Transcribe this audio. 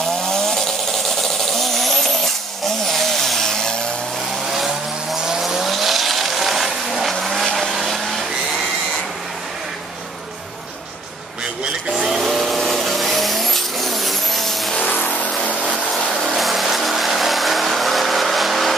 Me huele que se llevó.